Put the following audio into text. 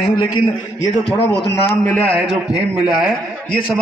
हूँ, लेकिन ये जो थोड़ा बहुत नाम मिला है, जो फेम मिला है, ये सब।